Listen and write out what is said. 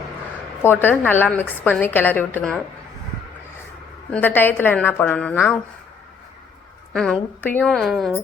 போட்டு நல்லா மிக்ஸ் பண்ணி கிளறி விட்டுக்கணும். இந்த டயத்தில் என்ன பண்ணணும்னா உப்பையும்.